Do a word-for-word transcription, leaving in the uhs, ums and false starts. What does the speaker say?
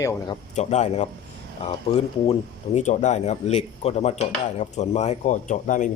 วนะครับ เจาะได้นะครับ พื้นปูนตรงนี้เจาะได้นะครับ เหล็กก็สามารถเจาะได้นะครับ ส่วนไม้ก็เจาะได้ไม่มี